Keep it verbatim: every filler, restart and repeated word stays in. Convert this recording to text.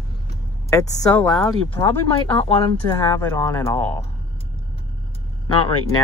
It's so loud, you probably might not want him to have it on at all. Not right now.